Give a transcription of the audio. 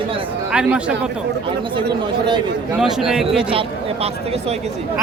আর মাছটা কত? 900 টাকা কেজি। 900 টাকা কেজি। 5 থেকে 6 কেজি।